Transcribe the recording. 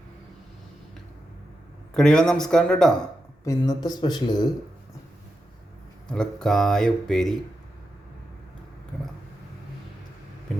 കടികളെ നമസ്കാരം കേട്ടോ. അപ്പം ഇന്നത്തെ സ്പെഷ്യല് നല്ല കായ ഉപ്പേരി കേട്ടോ. പിന്നെ.